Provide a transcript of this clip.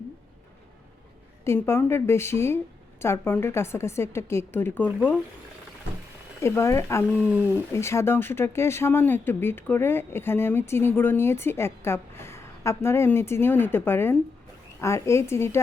3 পাউন্ডের বেশি, 4 পাউন্ডের কাছাকাছি একটা কেক তৈরি করব। এবার আমি এই সাদা অংশটাকে সামান্য একটু বিট করে এখানে আমি চিনি গুঁড়ো নিয়েছি 1 কাপ। আপনারা এমনি চিনিও নিতে পারেন। আর এই চিনিটা